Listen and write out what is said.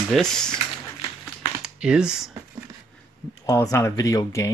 This is, while it's not a video game,